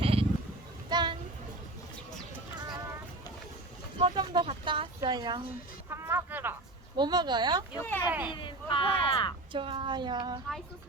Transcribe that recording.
짠! 서점도 갔다 왔어요. 밥 먹으러. 뭐 먹어요? 육회 비빔밥. 좋아요.